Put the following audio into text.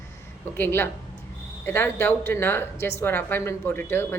ஓகேங்களா? ஏதாவது டவுட்டுன்னா ஜஸ்ட் ஒரு அப்பாயின்மெண்ட் போட்டுட்டு.